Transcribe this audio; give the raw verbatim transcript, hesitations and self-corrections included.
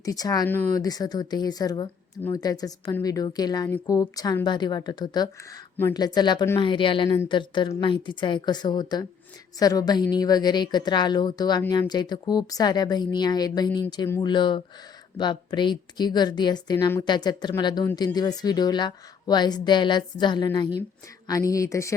किती छान दिसत होते हे सर्व. मग त्याचाच पण व्हिडिओ केला आणि खूप छान भारी वाटत होतं. म्हटलं चला, आपण माहेरी आल्यानंतर तर माहितीच आहे कसं होतं. सर्व बहिणी वगैरे एकत्र आलो होतो आणि आमच्या इथं खूप साऱ्या बहिणी आहेत, बहिणींचे मुलं, बापरे, इतकी गर्दी असते ना. मग त्याच्यात तर मला दोन तीन दिवस व्हिडिओला व्हॉईस द्यायलाच झालं नाही. आणि हे इथं.